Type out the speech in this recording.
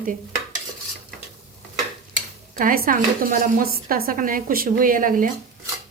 ते काय सांगू तुम्हाला, मस्त असा का नाही खुशबू यायला लागल्या.